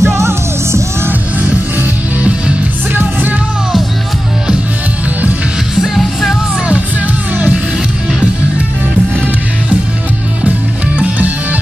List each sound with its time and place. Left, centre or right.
0.0 s music: right
2.9 s music: right
5.8 s music: centre
11.0 s music: right